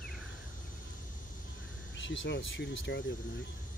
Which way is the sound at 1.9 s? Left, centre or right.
Left.